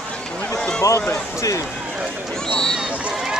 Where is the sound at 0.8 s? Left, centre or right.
Left.